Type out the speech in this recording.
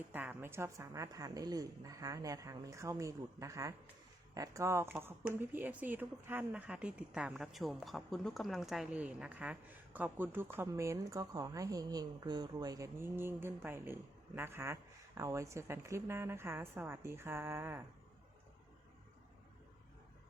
ติดตามไม่ชอบสามารถผ่านได้เลยนะคะ แนวทางมีเข้ามีหลุดนะคะ และก็ขอขอบคุณพี่ๆ FC ทุกๆท่านนะคะ ที่ติดตามรับชม ขอบคุณทุกกำลังใจเลยนะคะ ขอบคุณทุกคอมเมนต์ก็ขอให้เฮงๆรวยๆกันยิ่งๆขึ้นไปเลยนะคะ เอาไว้เจอกันคลิปหน้านะคะ สวัสดีค่ะ